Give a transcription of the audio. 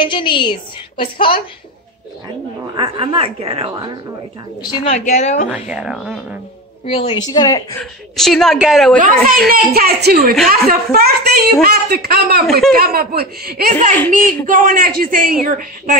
Janice. What's it called? I don't know. I'm not ghetto. I don't know what you're talking about. She's not ghetto? I'm not ghetto. I don't know. Really? She's not ghetto with her. Don't say neck tattoo. If that's the first thing you have to come up with. It's like me going at you saying you're like.